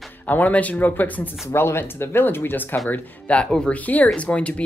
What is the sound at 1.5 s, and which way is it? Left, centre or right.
Speech, left.